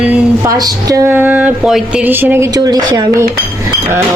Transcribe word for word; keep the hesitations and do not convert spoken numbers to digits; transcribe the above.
পাঁচটা পঁয়ত্রিশে নাকি চল্লিশে আমি।